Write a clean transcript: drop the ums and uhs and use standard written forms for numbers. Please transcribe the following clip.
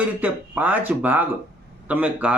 રીતે 5 ભાગ તમે.